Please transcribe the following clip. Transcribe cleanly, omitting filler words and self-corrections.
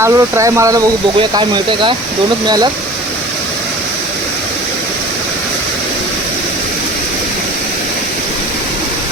आलो ट्राय मारायला, बघूया काय मिळतंय काय. दोनच मिळालं.